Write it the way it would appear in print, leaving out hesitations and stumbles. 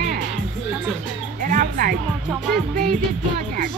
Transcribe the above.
And I was like, this baby boy got.